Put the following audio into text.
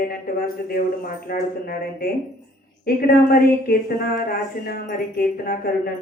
వారితో దేవుడు మాట్లాడుతున్నాడంటే, ఇక్కడ మరి కీర్తన రాసిన మరి కీర్తనాకారుడు.